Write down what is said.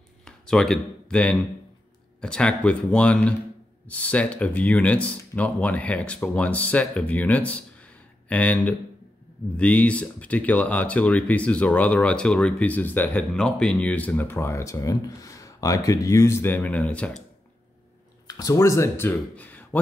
So I could then attack with one set of units, not one hex, but one set of units, and these particular artillery pieces or other artillery pieces that had not been used in the prior turn, I could use them in an attack. So what does that do?